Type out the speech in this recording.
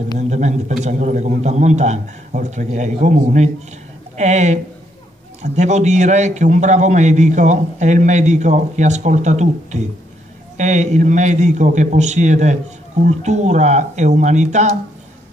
Evidentemente penso ancora alle comunità montane, oltre che ai comuni, e devo dire che un bravo medico è il medico che ascolta tutti, è il medico che possiede cultura e umanità.